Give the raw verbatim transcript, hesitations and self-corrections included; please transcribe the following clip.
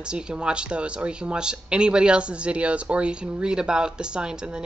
So you can watch those, or you can watch anybody else's videos, or you can read about the signs in the